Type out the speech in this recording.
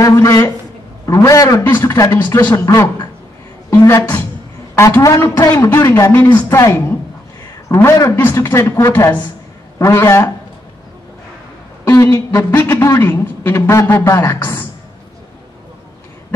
Of the Luwero District Administration Block is that at one time during Amin's time, Luwero District Headquarters were in the big building in Bombo Barracks.